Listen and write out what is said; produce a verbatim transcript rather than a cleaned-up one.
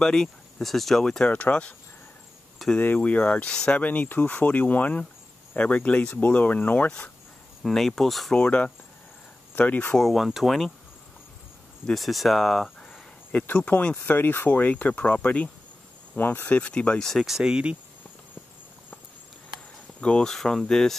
Everybody, this is Joe with TerraTrust. Today we are at seventy-two forty-one Everglades Boulevard North, Naples, Florida, thirty-four one twenty. This is a, a two point three four acre property, one fifty by six eighty. Goes from this